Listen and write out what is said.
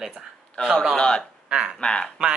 เลยจ้ะ เออ เข้ารอบ เลิศ อ่ะ มา มา